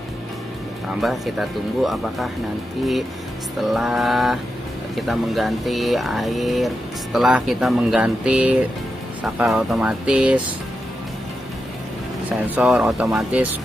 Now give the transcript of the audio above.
Bertambah, kita tunggu apakah nanti setelah kita mengganti air, setelah kita mengganti saklar otomatis, sensor otomatis.